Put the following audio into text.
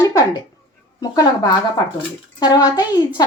కలిపండి, ముక్కలకు బాగా పడుతుంది. తర్వాత ఈ